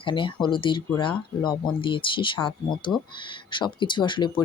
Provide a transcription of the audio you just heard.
এখানে হলুদের গুঁড়া, লবণ দিয়েছি স্বাদ মতো, সব কিছু আসলে।